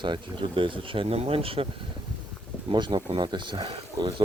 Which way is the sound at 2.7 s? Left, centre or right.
Right.